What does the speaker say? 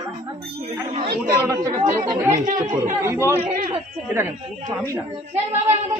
কোর্টের অর্ডারটাকে ফলো করুন। এইবার দেখেন, আমি না।